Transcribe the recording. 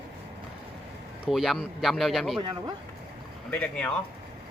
โทรย้ำย้ำแล้วย้ำอีก มันเป็นเหล็กเหนียว